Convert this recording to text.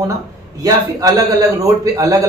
होना, या फिर अलग अलग रोड पे अलग।